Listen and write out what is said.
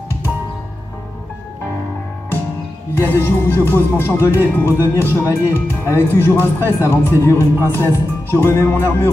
Il y a des jours où je pose mon chandelier pour redevenir chevalier, avec toujours un stress avant de séduire une princesse. Je remets mon armure.